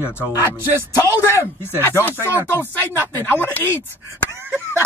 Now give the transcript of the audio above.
I just told him. He said, don't say nothing. Don't say nothing. I want to eat.